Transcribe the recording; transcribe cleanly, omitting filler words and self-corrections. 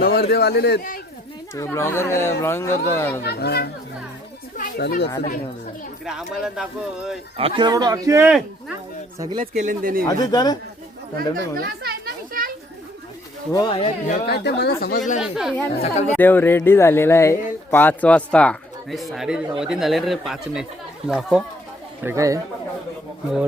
नवरदेव आलेले आहेत. ब्लॉगर ब्लॉगिंग करतो का? चालू. अखिल बडो अखिल. सगळेच केले ना त्यांनी. आधी जा रे. हो, काय ते मला समजलं नाही. देव रेडी झालेला आहे 5 वाजता. नाही, 3:15 झाले रे, 5 नाही. दाखव हे काय. हो.